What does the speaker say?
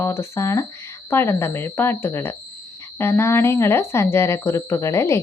സ്രോതസ്സാണ് പഴന്തമിഴ് പാട്ടുകൾ. നാണയങ്ങൾ, സഞ്ചാരക്കുറിപ്പുകൾ,